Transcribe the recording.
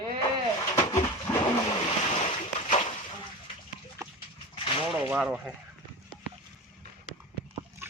મોડો વારો હે.